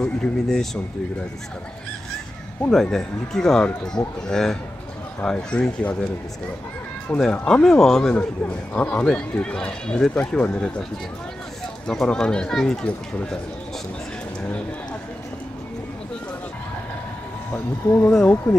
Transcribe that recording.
イルミネーションっていうぐらいですから、本来ね、雪があるともっとね、はい、雰囲気が出るんですけど、もうね、雨は雨の日でね、雨っていうか、濡れた日は濡れた日で、なかなかね、雰囲気よく撮れたりなんかしますけどね。はい、向こうのね、奥に